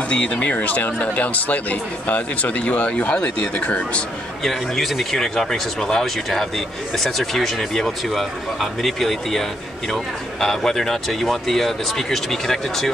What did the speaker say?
The mirrors down slightly, so that you highlight the curbs. You know, and using the QNX operating system allows you to have the sensor fusion and be able to manipulate the you know, whether or not you want the speakers to be connected to.